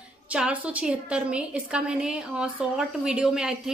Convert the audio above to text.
476 में। इसका मैंने शॉर्ट वीडियो में I think.